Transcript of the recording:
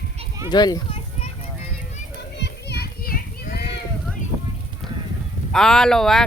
જોઈ લે. હાલો.